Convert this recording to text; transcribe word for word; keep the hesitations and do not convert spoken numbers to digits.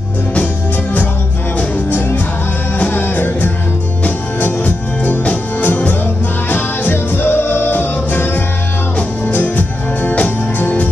Crawling my way to higher ground. Rubbed my eyes and looked around.